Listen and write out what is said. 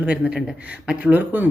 വരുന്നിട്ടുണ്ട്. മറ്റുള്ളവർക്കൊന്നും.